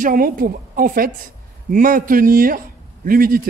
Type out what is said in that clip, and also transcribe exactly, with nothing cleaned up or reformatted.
Légèrement pour, en fait, maintenir l'humidité.